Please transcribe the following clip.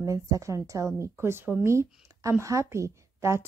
Comment section, tell me, because for me, I'm happy that.